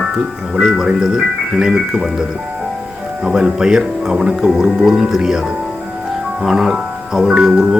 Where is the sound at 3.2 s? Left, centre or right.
Centre.